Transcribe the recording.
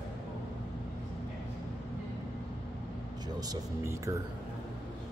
Joseph Meeker.